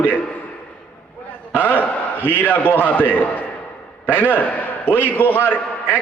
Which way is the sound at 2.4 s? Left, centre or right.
Left.